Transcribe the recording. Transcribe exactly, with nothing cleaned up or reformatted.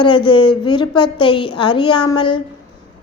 அவரது விருப்பத்தை அறியாமல்.